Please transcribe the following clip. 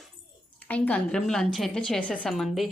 ఇంకా అందరం లంచ్ అయితే చేసేసామండి.